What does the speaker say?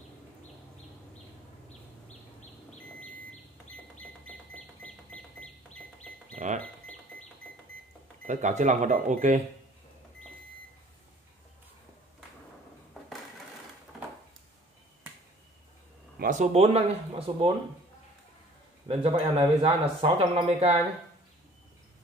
Đấy. Tất cả chức năng hoạt động ok. Mã số 4 bác nhé, mã số 4. Lên cho bác em này với giá là 650k nhé.